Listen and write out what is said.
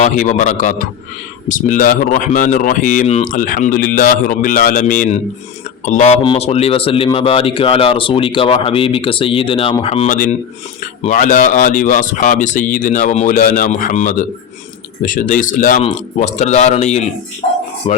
വബറകാതുഹു. ബിസ്മില്ലാഹിർ റഹ്മാനിർ റഹീം. അൽഹംദുലില്ലാഹി റബ്ബിൽ ആലമീൻ. അല്ലാഹുമ്മ സ്വല്ലി വസല്ലിം വബാരിക് അലാ റസൂലിക വഹബീബിക സയ്യിദിനാ മുഹമ്മദിൻ വഅലാ ആലി വഅസ്ഹാബി സയ്യിദിനാ വമൗലാനാ മുഹമ്മദ്. വിശുദ്ധ ഇസ്ലാം വസ്ത്രധാരണയിൽ.